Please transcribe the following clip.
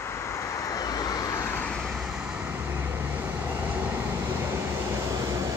(no speech)